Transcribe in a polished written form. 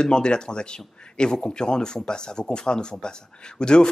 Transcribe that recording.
Demander la transaction. Et vos concurrents ne font pas ça, vos confrères ne font pas ça. Vous devez offrir